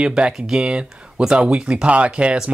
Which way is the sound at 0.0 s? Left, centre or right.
Centre.